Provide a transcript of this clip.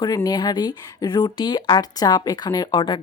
করে নেহারি, রুটি আর চাপ এখানে অর্ডার।